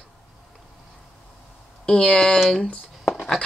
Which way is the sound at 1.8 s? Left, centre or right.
Centre.